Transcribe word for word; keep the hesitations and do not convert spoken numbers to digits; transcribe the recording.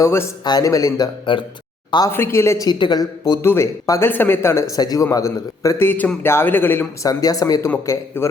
Slowest animal in the earth. ആഫ്രിക്കയിലെ ചീറ്റകൾ പൊതുവെ പകൽ സമയത്താണ് സജീവമാകുന്നത്. പ്രത്യേകിച്ചും രാവിലെകളിലും സന്ധ്യാസമയത്തുമൊക്കെ ഇവർ.